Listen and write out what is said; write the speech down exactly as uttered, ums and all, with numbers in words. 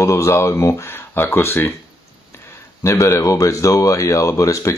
Bodov záujmu ako si nebere vôbec do úvahy, alebo respektíve.